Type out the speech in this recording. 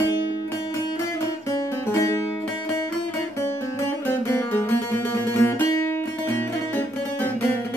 (no speech)